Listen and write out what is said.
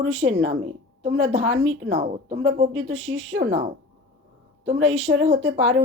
পুরুষের নামে। তোমরা ধার্মিক নও, তোমরা প্রকৃত শিষ্য নও, তোমরা ঈশ্বরে হতে পারো।